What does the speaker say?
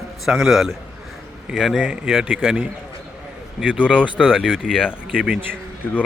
चांगलं झालं. याने या ठिकाणी जी दुरवस्था झाली होती या केबिनची, ती.